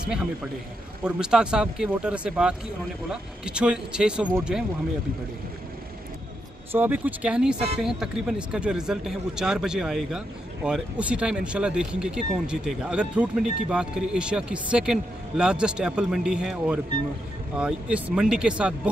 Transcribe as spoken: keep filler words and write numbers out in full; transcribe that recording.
में हमें पड़े हैं। और मुश्ताक साहब के वोटर से बात की, उन्होंने बोला कि छः सौ वोट जो हैं वो हमें अभी पड़े हैं। सो अभी कुछ कह नहीं सकते हैं। तकरीबन इसका जो रिज़ल्ट है वो चार बजे आएगा और उसी टाइम इंशाल्लाह देखेंगे कि कौन जीतेगा। अगर फ्रूट मंडी की बात करें, एशिया की सेकंड लार्जेस्ट एप्पल मंडी है और इस मंडी के साथ।